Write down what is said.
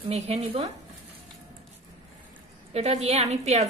মেখে নিব। এটা দিয়ে আমি পেঁয়াজ।